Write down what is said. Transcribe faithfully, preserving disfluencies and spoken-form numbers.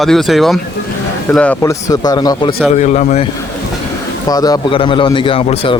பதிவு செய்வோம். இதில் போலீஸ் பாருங்க, போலீஸார்கள் எல்லாமே பாதுகாப்பு கடமையில் வந்து நிற்கிறாங்க போலீஸார்.